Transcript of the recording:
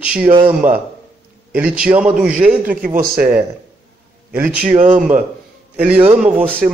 Te ama. Ele te ama do jeito que você é. Ele te ama. Ele ama você.